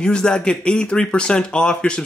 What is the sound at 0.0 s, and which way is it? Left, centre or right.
Speech, centre.